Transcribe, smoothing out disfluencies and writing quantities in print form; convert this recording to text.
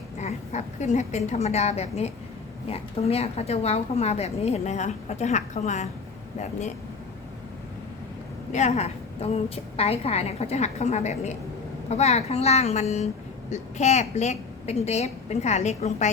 นะพับขึ้นให้เป็นธรรมดาแบบนี้ เนี่ยตรงเนี้ยเขาจะเว้าเข้ามาแบบนี้เห็นไหมคะเขาจะหักเข้ามาแบบนี้ เนี่ยค่ะ ตรงปลายขาเนี่ยเขาจะหักเข้ามาแบบนี้ เพราะว่าข้างล่างมันแคบเล็กเป็นเดรสเป็นขาเล็กลงไป